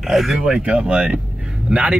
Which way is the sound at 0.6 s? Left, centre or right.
Right.